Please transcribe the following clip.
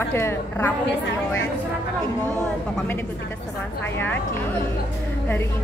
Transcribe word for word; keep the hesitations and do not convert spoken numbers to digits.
Ada rawuh ya wes. Ingo pokoknya ikuti keseruan saya di hari ini.